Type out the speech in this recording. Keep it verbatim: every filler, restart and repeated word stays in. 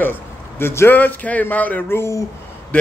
else. The judge came out and ruled.